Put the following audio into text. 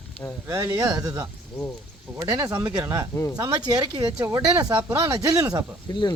வேலையே அதுதான். ஓ. உடனே சமைக்கிறேன்னா சமைச்சு இறக்கி வச்ச உடனே சாப்பிட்றோம். ஆனால் ஜில்லுன்னு சாப்பிட்றோம். சில்லுன்னு.